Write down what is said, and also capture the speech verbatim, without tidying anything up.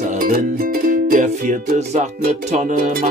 Der vierte sagt, ne Tonne.